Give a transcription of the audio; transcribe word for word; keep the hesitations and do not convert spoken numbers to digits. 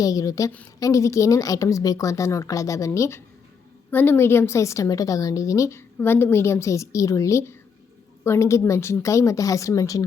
ಆಗಿರುತ್ತೆ. ಆ್ಯಂಡ್ ಇದಕ್ಕೆ ಏನೇನು ಐಟಮ್ಸ್ ಬೇಕು ಅಂತ ನೋಡ್ಕೊಳ್ಳೋದ ಬನ್ನಿ. ಒಂದು medium size tomato ತಗೊಂಡಿದ್ದೀನಿ, ಒಂದು ಮೀಡಿಯಮ್ ಸೈಜ್ ಈರುಳ್ಳಿ, ಒಣಗಿದ ಮೆಣಸಿನ್ಕಾಯಿ ಮತ್ತು ಹಸಿರು ಮೆಣಸಿನ್ಕಾಯಿ.